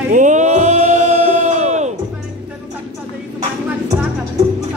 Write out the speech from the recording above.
Oh! Diferente, você não sabe fazer isso, mas rima destaca.